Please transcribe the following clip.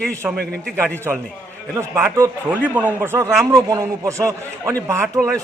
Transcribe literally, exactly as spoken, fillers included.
केही समयको निम्ति गाडी चल्ने। हेर्नुहोस्, बाटो थ्रोली बनाउनुपर्छ, राम्रो बनाउनुपर्छ अनि बाटोलाई।